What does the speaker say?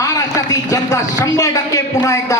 महाराष्ट्रातील जनता 100% पुन्हा एकदा.